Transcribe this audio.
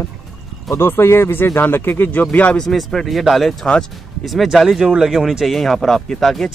और दोस्तों ये विशेष ध्यान रखें कि जब भी आप इसमें इस पर ये डालें छाछ, इसमें जाली जरूर लगी होनी चाहिए यहाँ पर आपकी, ताकि।